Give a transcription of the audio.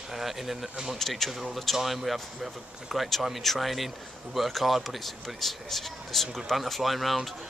in and amongst each other all the time. We have a great time in training. We work hard, but there's some good banter flying around.